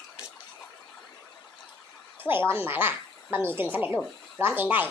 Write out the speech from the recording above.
ถ้วยร้อนหม่าล่าบะหมี่กึ่งสำเร็จรูป ร้อนเองได้